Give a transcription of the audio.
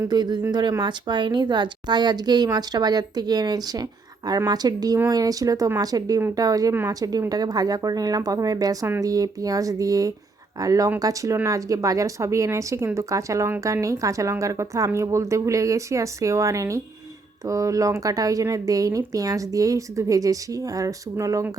কিন্তু এই দুদিন ধরে মাছ পাইনি, তো তাই আজকে এই মাছটা বাজার থেকে এনেছে। আর মাছের ডিমও এনেছিল, তো মাছের ডিমটা ওই যে মাছের ডিমটাকে ভাজা করে নিলাম প্রথমে বেসন দিয়ে, পেঁয়াজ দিয়ে। আর লঙ্কা ছিল না আজকে, বাজার সবই এনেছে কিন্তু কাঁচা লঙ্কা নেই। কাঁচা লঙ্কার কথা আমিও বলতে ভুলে গেছি আর সেও আনেনি, তো লঙ্কাটা ওই জন্য দেইনি, পেঁয়াজ দিয়েই শুধু ভেজেছি আর শুকনো লঙ্কা।